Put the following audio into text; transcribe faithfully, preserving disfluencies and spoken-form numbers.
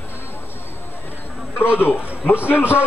రోజు ముస్లిం.